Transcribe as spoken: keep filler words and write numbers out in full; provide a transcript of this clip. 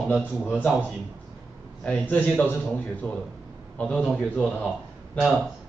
的组合造型，哎，这些都是同学做的，哦，都是同学做的哈。那。